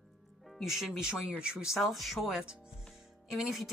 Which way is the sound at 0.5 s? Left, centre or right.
Centre.